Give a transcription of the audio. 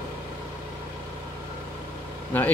Nou,